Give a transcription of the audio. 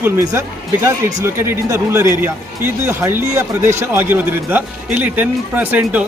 School means because it's located in the rural area. ಇದು ಹಳ್ಳಿಯ ಪ್ರದೇಶ ಆಗಿರೋದ್ರಿಂದ ಇಲ್ಲಿ 10%